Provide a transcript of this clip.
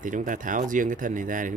Thì chúng ta tháo riêng cái thân này ra để.